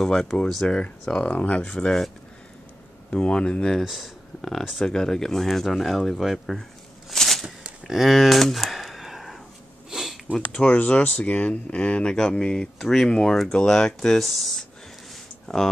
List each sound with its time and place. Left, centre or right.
0.0 s speech: centre
1.2 s speech: left
3.1 s speech: left
3.8 s speech: centre
4.4 s speech: centre
7.1 s a sound: centre
9.8 s sniff: centre
10.3 s speech: centre
10.7 s speech: left; by 14.3 s centre
15.4 s speech: centre